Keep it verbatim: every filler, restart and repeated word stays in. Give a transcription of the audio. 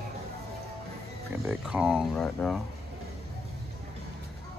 Got that Kong right there.